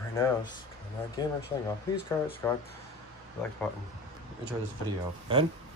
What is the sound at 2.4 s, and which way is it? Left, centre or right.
Speech, centre.